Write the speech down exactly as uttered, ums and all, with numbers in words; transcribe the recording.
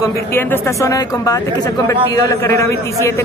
Convirtiendo esta zona de combate que se ha convertido en la carrera veintisiete.